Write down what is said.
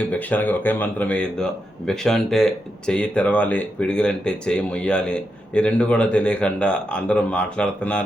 భిక్షానికి ఒకే మంత్రం వేయద్దు. భిక్ష అంటే చెయ్యి తెరవాలి, పిడిగిలంటే చెయ్యి ముయ్యాలి. ఈ రెండు కూడా తెలియకుండా అందరూ మాట్లాడుతున్నారు.